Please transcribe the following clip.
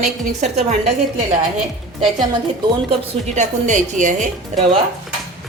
एक मिक्सरचं भांडं घेतलेलं आहे, त्याच्यामध्ये 2 कप सुजी टाकून द्यायची आहे, रवा.